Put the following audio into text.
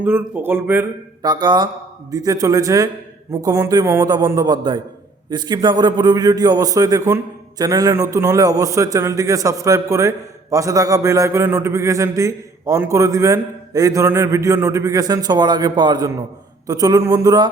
প্রকল্পের টাকা দিতে চলেছে মুখ্যমন্ত্রী মমতা বন্দ্যোপাধ্যায়। স্কিপ না করে পুরো ভিডিওটি অবশ্যই দেখুন। চ্যানেলে নতুন হলে অবশ্যই চ্যানেলটিকে সাবস্ক্রাইব করে পাশে থাকা বেল আইকনের নোটিফিকেশনটি অন করে দিবেন এই ধরনের ভিডিও নোটিফিকেশন সবার আগে পাওয়ার জন্য। তো চলুন বন্ধুরা।